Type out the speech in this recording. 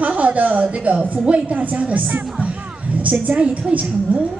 好好的这个抚慰大家的心吧。沈佳宜退场喽。